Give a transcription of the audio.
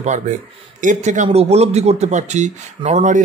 পারবে। এর থেকে আমরা উপলব্ধি করতে পারছি নরনারীর।